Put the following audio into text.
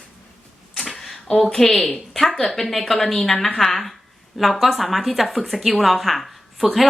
โอเค ถ้าเกิดเป็นในกรณีนั้นนะคะ เราก็สามารถที่จะฝึก skill เราค่ะ ฝึกให้